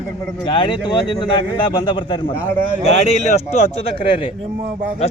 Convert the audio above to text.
ಗಾಡಿ ತಗೊಂಡಿಂದ 4 ದಿನ ಬಂದ ಬರ್ತಾರೆ. ಮತ್ತೆ ಗಾಡಿ ಇಲ್ಲಿ ಅಷ್ಟು ಹಚ್ಚೋದ ಕರೆ ರೀ. ನಿಮ್ಮ.